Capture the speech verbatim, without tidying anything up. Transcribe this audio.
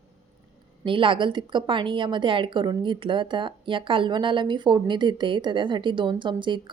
आणि लागल तितकं पाणी यामध्ये ॲड करून घेतलं. आता या कालवणाला मी फोडणी देते, तर त्यासाठी दोन चमचे इतकं.